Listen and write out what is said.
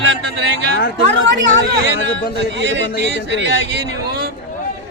ಅಂತಂದ್ರೆ ಹೆಂಗ? ಏನೈತಿ ಸರಿಯಾಗಿ ನೀವು.